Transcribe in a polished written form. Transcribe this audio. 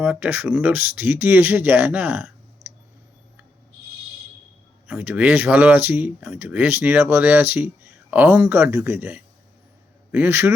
একটা সুন্দর স্থিতি এসে যায় না, আমি তো বেশ ভালো আছি, আমি তো বেশ নিরাপদে আছি, অহংকার ঢুকে যায়। শুরু।